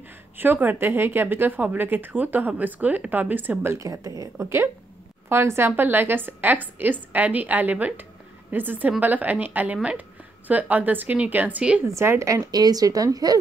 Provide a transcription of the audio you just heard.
Show करते हैं chemical formula के through, तो हम इसको atomic symbol कहते हैं। Okay, for example, like as X is any element, this is symbol of any element. So on the screen you can see Z and A is written here.